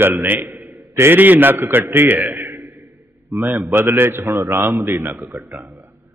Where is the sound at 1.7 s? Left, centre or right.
Right.